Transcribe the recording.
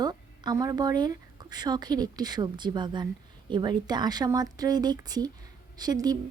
আমার বরের খুব শখের একটি সবজি বাগান। এ বাড়িতে আসা মাত্রই দেখছি সে দিব্যি।